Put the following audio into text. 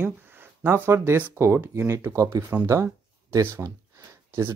Now for this code you need to copy from the this one. Just